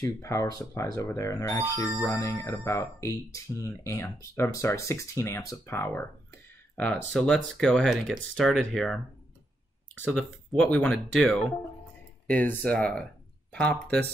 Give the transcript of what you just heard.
Two power supplies over there, and they're actually running at about 18 amps. I'm sorry, 16 amps of power. So let's go ahead and get started here. So what we want to do is pop this